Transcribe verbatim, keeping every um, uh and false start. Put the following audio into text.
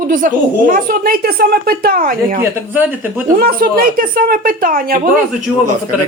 Буду захоплювати. У нас одне й те саме питання. Яке? Так зайдете, будете У нас одне й те саме питання. Вони І базу чого ви Будь ласка, не.